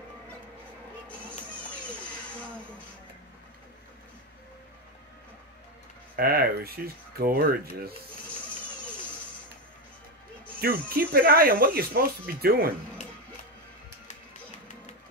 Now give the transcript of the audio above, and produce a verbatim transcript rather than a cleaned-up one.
Oh, she's gorgeous. Dude, keep an eye on what you're supposed to be doing.